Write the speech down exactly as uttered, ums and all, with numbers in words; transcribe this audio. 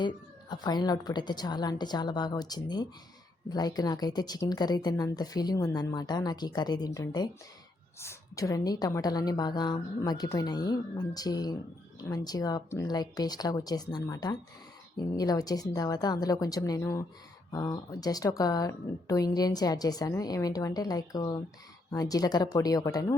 Final output అయితే చాలా అంటే చాలా బాగా వచ్చింది. లైక్ నాకైతే చికెన్ కర్రీ తిన్నంత ఫీలింగ్ ఉందన్నమాట నాకు ఈ కర్రీ తింటుంటే. చూడండి, టమాటాలన్నీ బాగా మగ్గిపోయినాయి, మంచి మంచిగా లైక్ పేస్ట్ లాగా వచ్చేసింది అనమాట. ఇలా వచ్చేసిన తర్వాత అందులో కొంచెం నేను జస్ట్ ఒక two ingredients add చేశాను. ఏమేంటివంటే లైక్ జీలకర్ర పొడి ఒకటను.